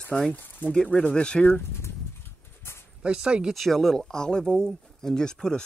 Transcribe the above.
Thing. We'll get rid of this here. They say get you a little olive oil and just put a